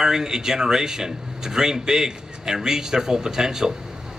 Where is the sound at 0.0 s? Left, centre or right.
Right.